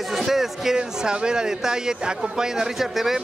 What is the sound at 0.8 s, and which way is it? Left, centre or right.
A man's voice, centre.